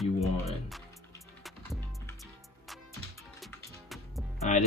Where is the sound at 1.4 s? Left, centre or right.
Centre.